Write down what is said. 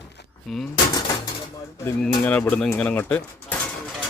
ഇതിങ്ങനെ ഇവിടുന്ന് ഇങ്ങനെ അങ്ങോട്ട്.